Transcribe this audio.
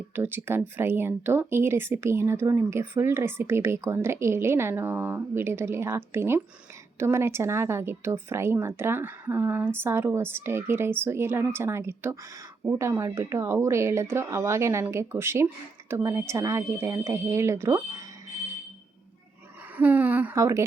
ಇತ್ತು chicken fry ಅಂತೂ. ಈ ರೆಸಿಪಿ ಏನಾದರೂ ನಿಮಗೆ ಫುಲ್ ರೆಸಿಪಿ ಬೇಕು ಅಂದರೆ ಹೇಳಿ, ನಾನು ವಿಡಿಯೋದಲ್ಲಿ ಹಾಕ್ತೀನಿ. ತುಂಬಾ ಚೆನ್ನಾಗಾಗಿತ್ತು ಫ್ರೈ ಮಾತ್ರ. ಸಾರು ಅಷ್ಟೇ, ಗೀ ರೈಸು ಎಲ್ಲನೂ ಚೆನ್ನಾಗಿತ್ತು. ಊಟ ಮಾಡಿಬಿಟ್ಟು ಅವ್ರು ಹೇಳಿದ್ರು, ಅವಾಗೇ ನನಗೆ ಖುಷಿ, ತುಂಬಾ ಚೆನ್ನಾಗಿದೆ ಅಂತ ಹೇಳಿದ್ರು ಅವ್ರಿಗೆ.